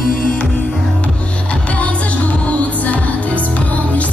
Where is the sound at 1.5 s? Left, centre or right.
Left.